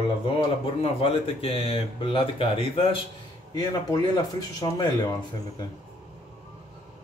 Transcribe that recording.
Αλλά μπορεί να βάλετε και λάδι καρύδας ή ένα πολύ ελαφρύ σουσαμέλαιο αν θέλετε.